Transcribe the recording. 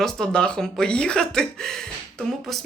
Просто дахом поїхати. Тому.